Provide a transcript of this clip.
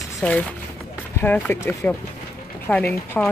So perfect if you're planning parties.